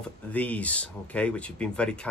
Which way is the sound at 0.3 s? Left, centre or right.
Centre.